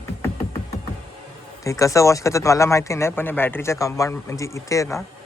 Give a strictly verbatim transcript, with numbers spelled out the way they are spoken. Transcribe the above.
ते कसं वॉश करतात मला माहिती नाही, पण हे बॅटरीचा कंपाऊंड म्हणजे इथे ना.